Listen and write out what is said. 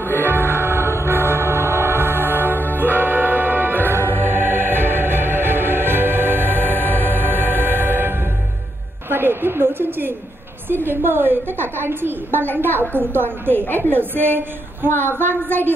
Và để tiếp nối chương trình, xin kính mời tất cả các anh chị, ban lãnh đạo cùng toàn thể FLC hòa vang giai điệu.